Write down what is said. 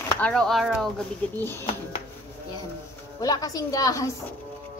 Araw-araw, gabi-gabi. Yan. Wala kasing gas.